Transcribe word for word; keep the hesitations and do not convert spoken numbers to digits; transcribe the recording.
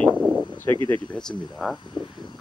제기되기도 했습니다.